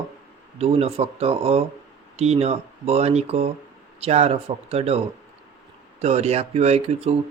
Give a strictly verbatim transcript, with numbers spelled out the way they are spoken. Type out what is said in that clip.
दोन फक्त अ, तीन ब आणि क, चार फक्त ड. तर या पी वाय क्यूचं.